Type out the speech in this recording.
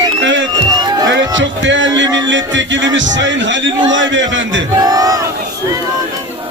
Evet, çok değerli milletvekilimiz Sayın Halil Ulay Beyefendi.